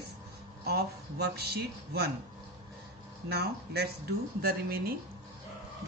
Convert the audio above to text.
Of worksheet 1. Now let's do the remaining.